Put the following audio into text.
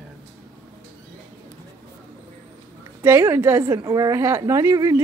Daylan doesn't wear a hat, not even